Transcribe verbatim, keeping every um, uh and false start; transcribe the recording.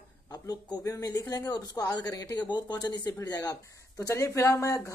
आप लोग कॉपी में लिख लेंगे और उसको याद करेंगे, ठीक है। बहुत क्वेश्चन इससे फिर जाएगा आप। तो चलिए फिलहाल मैं।